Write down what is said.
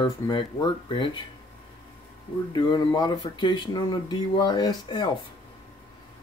Mech Workbench. We're doing a modification on the DYS Elf.